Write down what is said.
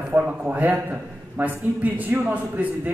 Forma correta, mas impedir o nosso presidente.